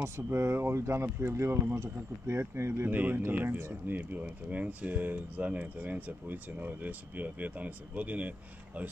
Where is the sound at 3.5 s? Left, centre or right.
Right.